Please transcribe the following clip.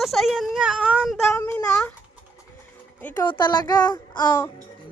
Tapos ayan nga, oh, ang dami na. Ikaw talaga. Oh.